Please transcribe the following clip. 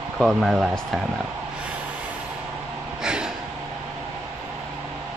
Called my last time out.